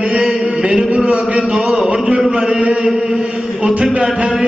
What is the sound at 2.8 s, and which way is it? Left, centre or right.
Chant, centre.